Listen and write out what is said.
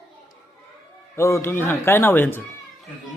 हो, तुम्ही सांगा, काय नाव आहे यांचं?